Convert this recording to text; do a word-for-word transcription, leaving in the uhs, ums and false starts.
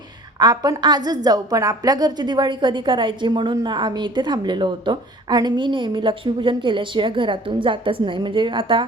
आपण आजच जाऊ, पण आपल्या घरची दिवाळी कधी करायची म्हणून ना आम्ही इथे थांबलेलो होतो. आणि मी नेहमी लक्ष्मीपूजन केल्याशिवाय घरातून जातच नाही. म्हणजे आता.